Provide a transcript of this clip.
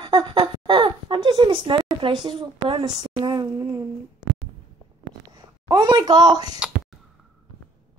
I'm just in a snow place. This will burn the snow. Oh my gosh.